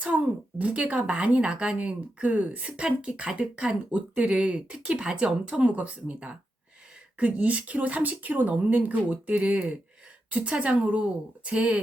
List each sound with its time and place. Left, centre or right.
0.6 s speech: right